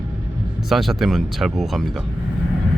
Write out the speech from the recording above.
산샤댐은 잘 보고 갑니다.